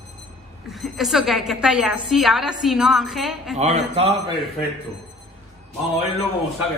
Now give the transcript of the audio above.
Eso que está ya así, ahora sí, ¿no, Ángel? Ahora está perfecto. Vamos a verlo cómo sale.